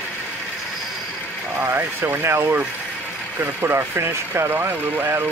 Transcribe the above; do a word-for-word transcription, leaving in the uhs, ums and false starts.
All right, so now we're gonna put our finish cut on, a little add a